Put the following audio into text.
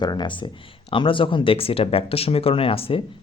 আছে। আমরা যখন দেখছি এটা ব্যক্ত সমীকরণে আছে।